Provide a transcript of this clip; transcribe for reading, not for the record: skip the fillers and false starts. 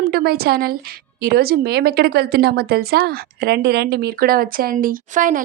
To my channel. ఈరోజు మేము ఎక్కడికి వెళ్తున్నామో తెలుసా? రండి రండి, మీరు కూడా వచ్చేయండి. ఫైనల్.